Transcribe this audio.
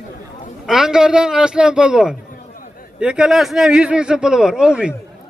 Angordan Arslon polvon. Ikkalasini ham 100 ming so'm puli bor. Amin.